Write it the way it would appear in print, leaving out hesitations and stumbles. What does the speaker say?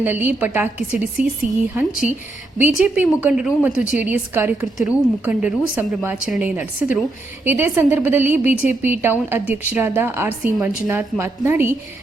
ನಲ್ಲಿ ಪಟಾಕಿ ಸಿಡಿಸಿ ಸಿಹಿ ಹಂಚಿ ಬಿಜೆಪಿ ಮುಖಂಡರು ಮತ್ತು ಜೆಡಿಎಸ್ ಕಾರ್ಯಕರ್ತರು, ಮುಖಂಡರು ಸಂಭ್ರಮಾಚರಣೆ ನಡೆಸಿದರು. ಇದೇ ಸಂದರ್ಭದಲ್ಲಿ ಬಿಜೆಪಿ ಟೌನ್ ಅಧ್ಯಕ್ಷರಾದ ಆರ್ಸಿ ಮಂಜುನಾಥ್ ಮಾತನಾಡಿ,